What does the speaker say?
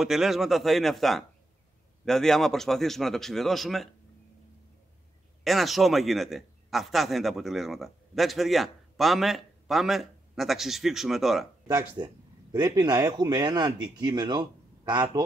Αποτελέσματα θα είναι αυτά. Δηλαδή, άμα προσπαθήσουμε να το ξεβιδώσουμε, ένα σώμα γίνεται. Αυτά θα είναι τα αποτελέσματα. Εντάξει, παιδιά, πάμε να τα ξεσφίξουμε τώρα. Κοιτάξτε, πρέπει να έχουμε ένα αντικείμενο κάτω.